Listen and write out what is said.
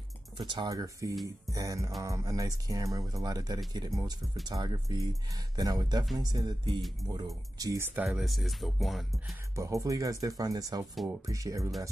Photography and a nice camera with a lot of dedicated modes for photography, then I would definitely say that the Moto G Stylus is the one. But hopefully you guys did find this helpful. Appreciate every last